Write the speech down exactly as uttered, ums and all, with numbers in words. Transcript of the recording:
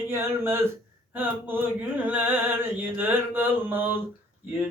Gelmez, hep bu günler gider kalmaz.